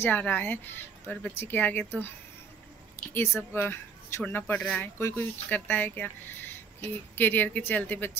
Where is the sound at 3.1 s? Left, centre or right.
Left.